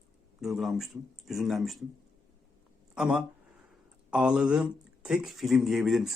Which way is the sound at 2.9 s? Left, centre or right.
Centre.